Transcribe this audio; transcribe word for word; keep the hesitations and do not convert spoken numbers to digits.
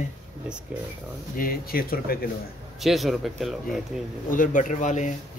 Biscuit. ये छः सौ रुपये किलो है। छः सौ रुपये किलो। जी। उधर बटर वाले हैं।